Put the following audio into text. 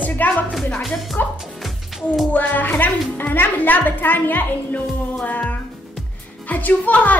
انستغرام، اكتبوا انه عجبكم، وهنعمل لعبة تانية انه هتشوفوها.